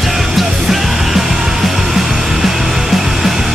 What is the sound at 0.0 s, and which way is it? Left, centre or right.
Music, centre.